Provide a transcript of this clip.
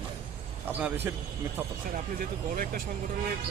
আপনার এসের মিথ্যা তো। স্যার, আপনি যেহেতু বড় একটা সংগঠনের।